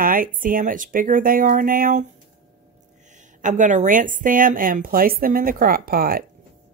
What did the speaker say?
See how much bigger they are now? I'm going to rinse them and place them in the crock pot.